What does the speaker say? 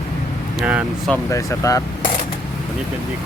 งานซ่อมไดสตาร์ท ตัวนี้เป็นวี